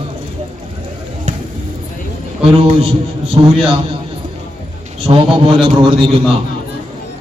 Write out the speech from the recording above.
ഒരു സൂര്യ ശോഭ പോലെ പ്രവർത്തിക്കുന്ന.